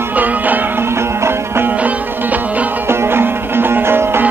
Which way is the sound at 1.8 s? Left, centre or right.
Centre.